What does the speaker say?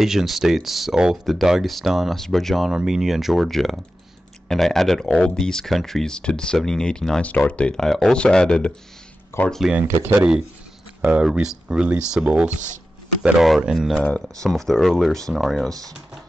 Asian states, all of the Dagestan, Azerbaijan, Armenia, and Georgia. And I added all these countries to the 1789 start date. I also added Kartli and Kakheti releasables that are in some of the earlier scenarios.